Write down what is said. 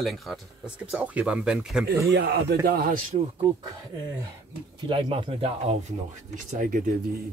Lenkrad. Das gibt's auch hier beim Van Camp. Ja, aber da hast du, guck, vielleicht machen wir da auf noch. Ich zeige dir, wie.